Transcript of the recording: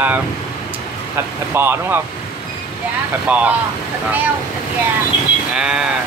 Thịt bò đúng không? Dạ. Thịt bò. Thịt heo, thịt gà. À.